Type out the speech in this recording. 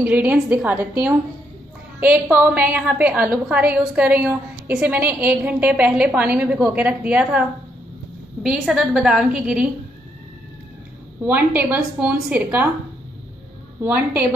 Ingredients दिखा देती हूँ। एक पाव मैं यहाँ पे आलू बुखारे यूज़ कर रही हूँ। इसे मैंने 1 घंटे पहले पानी में भिगो के रख दिया था। 20 अदद बादाम की गिरी, 1 टेबलस्पून सिरका, 1 टेबल।